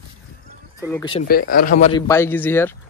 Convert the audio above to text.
तो लोकेशन पे और हमारी bike is here.